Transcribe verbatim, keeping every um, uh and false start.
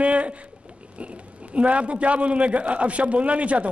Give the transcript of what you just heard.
मैं आपको क्या बोलूं, मैं अब शब्द बोलना नहीं चाहता हूं।